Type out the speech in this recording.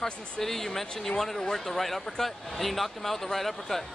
Carson City, you mentioned you wanted to work the right uppercut, and you knocked him out with the right uppercut.